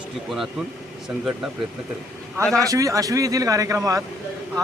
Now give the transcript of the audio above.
दृष्टिकोनातून संघटना प्रयत्न करेल. आज आश्वी येथील कार्यक्रमात.